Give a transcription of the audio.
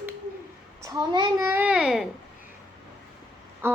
전에는.